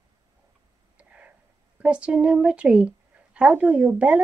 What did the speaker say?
Question number 3. How do you balance